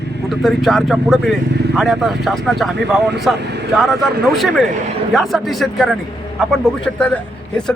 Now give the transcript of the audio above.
कुठंतरी 4च्या पुढे मिळेल आणि आता शासनाच्या हमी भावानुसार 4900 मिळेल. यासाठी शेतकऱ्यांनी आपण बघू शकता हे सगळं.